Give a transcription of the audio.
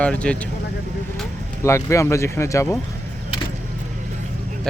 যে লাগবে আমরা যেখানে যাব।